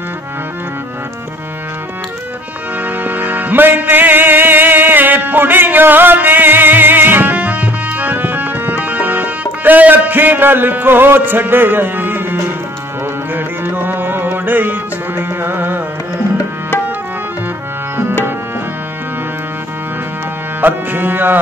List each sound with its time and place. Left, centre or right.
2.8 s music: right
20.6 s music: right